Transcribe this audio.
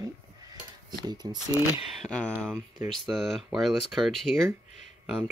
So you can see there's the wireless card here.